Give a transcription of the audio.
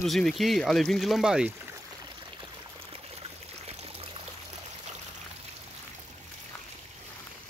Produzindo aqui alevino de lambari.